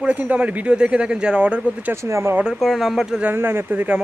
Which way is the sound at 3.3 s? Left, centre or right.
Right.